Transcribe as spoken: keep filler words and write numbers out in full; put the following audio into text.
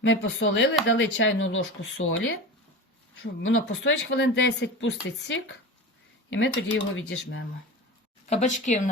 Ми посолили, дали чайну ложку солі, щоб воно постоїть хвилин десять, пустить сік, і ми тоді його відіжмемо. Кабачки у